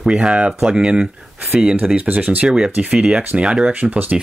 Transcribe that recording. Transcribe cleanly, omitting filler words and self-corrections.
We have plugging in phi into these positions here. We have d phi dx in the I direction plus d